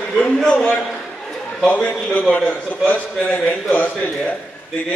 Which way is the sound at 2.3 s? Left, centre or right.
Left.